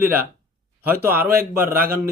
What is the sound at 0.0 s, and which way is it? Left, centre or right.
Speech, centre.